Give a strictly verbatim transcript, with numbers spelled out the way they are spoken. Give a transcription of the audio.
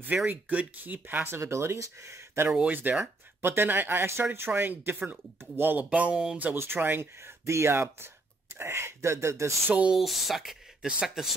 Very good key passive abilities that are always there. But then I, I started trying different Wall of Bones. I was trying the, uh, the, the, the soul suck, the suck the